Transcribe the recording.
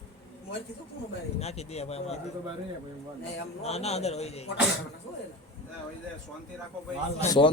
મોરથી તો કોણ બહાર? નાખી દે ભાઈ હમણાં. ના ના, અંદર હોય જાય. ફોટા પાડવાના શું એના? શાંતિ રાખો ભાઈ.